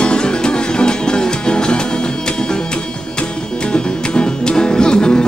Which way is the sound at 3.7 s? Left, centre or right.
Left.